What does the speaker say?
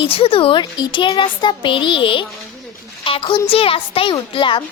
কিছু দূর ইটের রাস্তা পেরিয়ে এখন যে রাস্তায় উঠলাম,